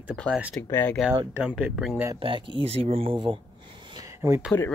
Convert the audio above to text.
The plastic bag out, dump it, bring that back, easy removal. And we put it